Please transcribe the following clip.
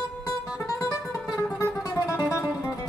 (no speech)